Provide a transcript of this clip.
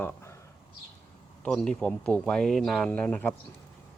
ต้นที่ผมปลูกไว้นานแล้วนะครับ